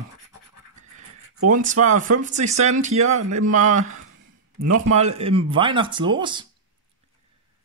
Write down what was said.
Und zwar 50 Cent hier immer nochmal im Weihnachtslos.